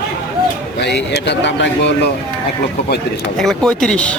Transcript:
ভাই, এটার দাম রাখবো হলো 1,35,000। 1,35,000।